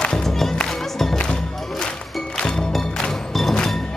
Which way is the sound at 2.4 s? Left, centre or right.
Centre.